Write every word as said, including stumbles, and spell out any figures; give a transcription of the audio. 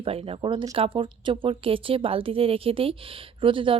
পারি না। কোনো দিন কাপড় চোপড় কেচে বালতিতে রেখে দিই, রোদে দেওয়ার।